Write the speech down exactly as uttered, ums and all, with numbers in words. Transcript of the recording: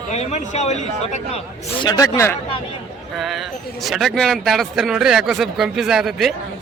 ಶಟಕ್ನ ಶಟಕ್ನಾಳ್ ಅಂತ ಆಡಿಸ್ತಾರೆ ನೋಡ್ರಿ. ಯಾಕೋ ಸ್ವಲ್ಪ ಕನ್ಫ್ಯೂಸ್ ಆಗತೈತಿ.